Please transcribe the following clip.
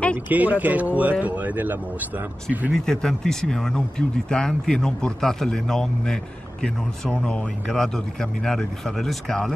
Micheli, che è il curatore della mostra. Sì, venite tantissimi, ma non più di tanti, e non portate le nonne che non sono in grado di camminare e di fare le scale.